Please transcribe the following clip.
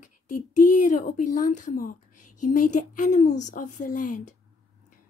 Die diere op die land gemaak. He made the animals of the land.